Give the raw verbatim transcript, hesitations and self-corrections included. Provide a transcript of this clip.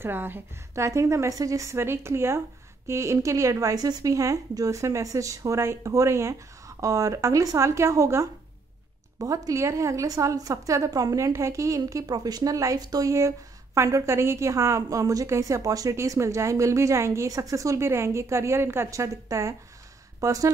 रहा है। तो I think the message is very clear कि इनके लिए एडवाइसेस भी हैं जो इसमें मैसेज हो रही हो रही हैं। और अगले साल क्या होगा बहुत क्लियर है। अगले साल सबसे ज़्यादा प्रोमिनेंट है कि इनकी प्रोफेशनल लाइफ तो ये फाइंड आउट करेंगे कि हाँ मुझे कहीं से अपॉर्चुनिटीज़ मिल जाएँ, मिल भी जाएंगी, सक्सेसफुल भी रहेंगी, करियर इनका अच्छा दिखता है। पर्सनल।